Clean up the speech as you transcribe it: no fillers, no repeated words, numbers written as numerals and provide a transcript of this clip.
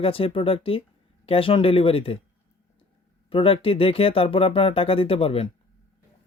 কাছে এই প্রোডাক্টটি ক্যাশ অন ডেলিভারিতে। প্রোডাক্টটি দেখে তারপর আপনারা টাকা দিতে পারবেন।